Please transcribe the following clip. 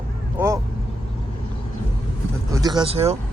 어? 어디 가세요?